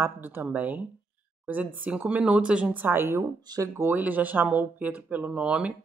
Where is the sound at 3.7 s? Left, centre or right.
Right; by 5.7 s centre.